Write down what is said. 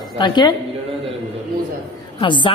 তাকে আর।